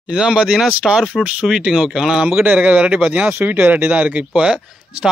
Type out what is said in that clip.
இதுதான் பார்த்தீங்கன்னா star fruit ஸ்வீட்டுங்க, ஓகேங்களா. நம்மக்கிட்ட இருக்கிற வெரைட்டி பார்த்தீங்கன்னா ஸ்வீட் வெரைட்டி தான் இருக்குது இப்போ.